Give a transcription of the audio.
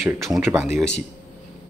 是重置版的游戏。